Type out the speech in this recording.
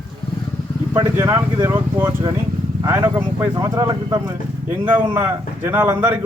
ఇప్పటి జనానికి తెలియకపోవచ్చు, కానీ ఆయన ఒక 30 సంవత్సరాల క్రితం యంగా ఉన్న జనాలందరికీ.